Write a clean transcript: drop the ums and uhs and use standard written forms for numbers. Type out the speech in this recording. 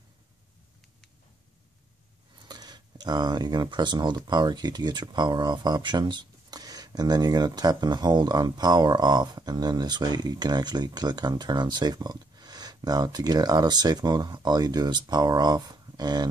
You're going to press and hold the power key to get your power off options, and then you're going to tap and hold on power off, and then this way you can actually click on turn on safe mode. Now to get it out of safe mode, all you do is power off and